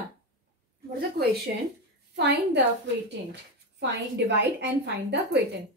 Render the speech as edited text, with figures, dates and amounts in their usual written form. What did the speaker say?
What is the question? Find the quotient. Divide and find the quotient.